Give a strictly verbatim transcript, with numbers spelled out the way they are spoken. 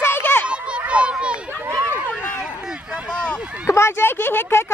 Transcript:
Take it! Come on, Jakey, hit, kick.